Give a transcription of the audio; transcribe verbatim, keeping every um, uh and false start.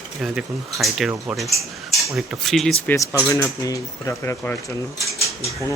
এখানে দেখুন, হাইটের ওপরে অনেকটা ফ্রিলি স্পেস পাবেন আপনি ঘোরাফেরা করার জন্য, কোনো।